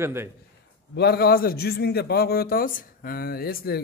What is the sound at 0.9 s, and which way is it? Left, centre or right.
A man's voice, left.